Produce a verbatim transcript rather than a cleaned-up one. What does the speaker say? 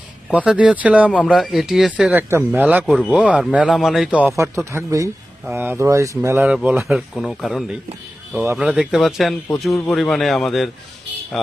কথা দিয়েছিলাম আমরা এটিএস এর একটা মেলা করব, আর মেলা মানেই তো অফার তো থাকবেই, আদারওয়াইজ মেলার বলার কোনো কারণ নেই। তো আপনারা দেখতে পাচ্ছেন প্রচুর পরিমাণে আমাদের।